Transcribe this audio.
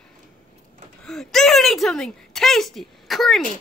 Do you need something tasty, creamy,